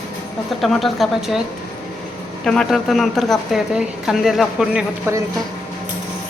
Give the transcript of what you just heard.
आता टमाटर कापायचे आहेत. टमाटर तर नंतर कापता येते, कांद्याला फोडणी होतपर्यंत.